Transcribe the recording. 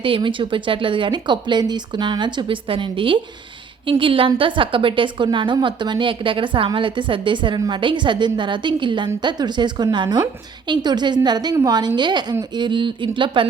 ఏమీ చూపించట్లేదు కానీ కప్పులు ఏం తీసుకున్నాను అన్నది చూపిస్తానండి. ఇంక ఇల్లంతా చక్కబెట్టేసుకున్నాను. మొత్తం అన్నీ ఎక్కడెక్కడ సామాన్లు అయితే సర్దేశాను అనమాట. ఇంక సర్దిన తర్వాత ఇంక ఇల్లంతా తుడిచేసుకున్నాను. ఇంక తుడిచేసిన తర్వాత ఇంక మార్నింగే ఇంట్లో పని.